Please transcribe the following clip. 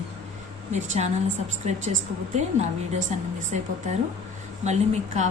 మీరు ఛానల్ని సబ్స్క్రైబ్ చేసుకోకపోతే నా వీడియోస్ అన్నీ మిస్ అయిపోతారు. మళ్ళీ మీకు.